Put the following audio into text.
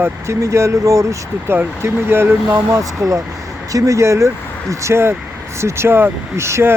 Kimi gelir oruç tutar, kimi gelir namaz kılar, kimi gelir içer, sıçar, işer.